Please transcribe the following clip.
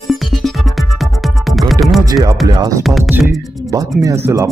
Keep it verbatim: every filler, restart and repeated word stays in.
घटना जे आपल्या आसपासची बातमी असेल.